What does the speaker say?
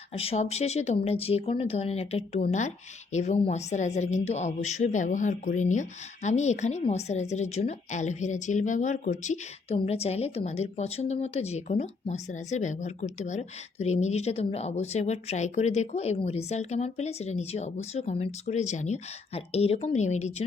আর সবশেষে তোমরা যে কোনো ধরনের একটা টোনার এবং ময়শ্চারাইজার কিন্তু অবশ্যই ব্যবহার করে নিও। আমি এখানে ময়শ্চারাইজারের জন্য aloe vera gel ব্যবহার করছি। তোমরা চাইলে তোমাদের পছন্দ মতো যে কোনো ময়শ্চারাইজার ব্যবহার করতে পারো। তো রেমেডিটা তোমরা অবশ্যই একবার ট্রাই করে দেখো এবং রেজাল্ট কেমন পেলে সেটা নিচে অবশ্যই কমেন্টস করে জানিও। আর এইরকম রেমেডির জন্য।